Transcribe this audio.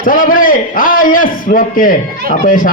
चला पुढे. हा, येस, ओके, अपयश.